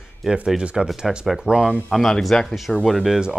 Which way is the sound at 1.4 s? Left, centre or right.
Centre.